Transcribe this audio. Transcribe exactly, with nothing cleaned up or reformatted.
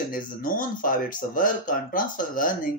Is known for its work on transfer learning.